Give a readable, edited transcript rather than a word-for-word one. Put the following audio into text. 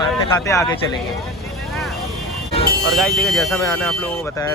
खाते खाते आगे चलेंगे। और गाइस देखिए, जैसा मैंने आप लोगों को बताया।